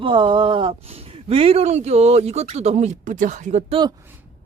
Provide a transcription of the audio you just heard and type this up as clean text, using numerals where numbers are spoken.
봐. 왜 이러는겨? 이것도 너무 이쁘죠? 이것도.